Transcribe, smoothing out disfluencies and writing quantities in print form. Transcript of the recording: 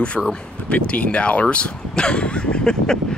For $15.